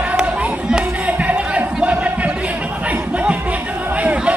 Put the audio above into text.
ไม่แน่ใจว่ามันจะเบียดกันมาไหมมันจะเบียดกันมาไหม